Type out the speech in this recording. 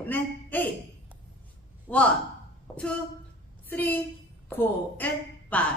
And 8. 1, 2, 3, 4, and 5.